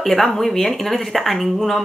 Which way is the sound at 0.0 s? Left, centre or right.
Centre.